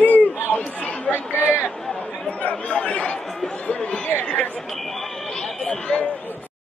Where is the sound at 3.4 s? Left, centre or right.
Left.